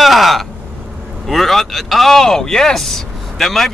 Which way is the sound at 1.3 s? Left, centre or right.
Centre.